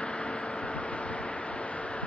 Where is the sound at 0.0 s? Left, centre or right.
Left.